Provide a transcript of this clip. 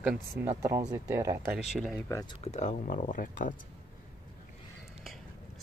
كنتسنى transitaire يعطيني شي لعيبات وكذا، هما الوريقات.